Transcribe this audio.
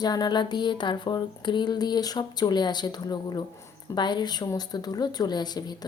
জানালা দিয়ে তারপর গ্রিল দিয়ে সব চলে আসে ধুলোগুলো, বাইরের সমস্ত ধুলো চলে আসে ভেতর।